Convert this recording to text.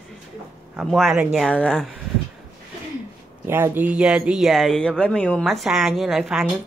Hôm qua là nhờ đi về cho bé Miu massage với lại pha nước.